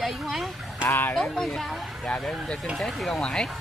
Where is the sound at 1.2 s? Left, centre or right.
Centre.